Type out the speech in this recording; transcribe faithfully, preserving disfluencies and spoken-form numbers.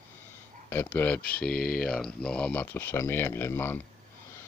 epilepsii a s nohama to samé jak Zeman.